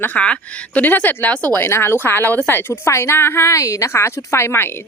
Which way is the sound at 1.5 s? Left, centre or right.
Left.